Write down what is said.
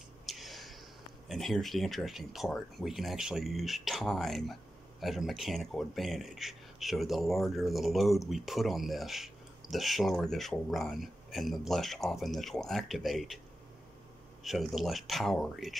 And here's the interesting part. We can actually use time as a mechanical advantage. So the larger the load we put on this, the slower this will run and the less often this will activate. So the less power it